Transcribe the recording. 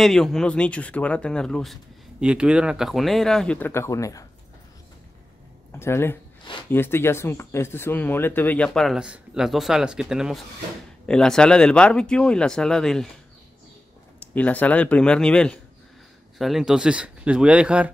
Medio, unos nichos que van a tener luz. Y aquí voy a dar una cajonera y otra cajonera. ¿Sale? Y este es un mueble TV ya para las dos salas que tenemos. En la sala del barbecue y la sala del primer nivel. ¿Sale? Entonces les voy a dejar.